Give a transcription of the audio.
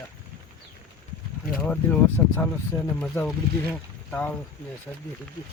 હવે હવાર દીનો વરસાદ ચાલુ છે અને મજા ઉગડી ગઈ છે, તાવ ને શરદી થઈ ગઈ.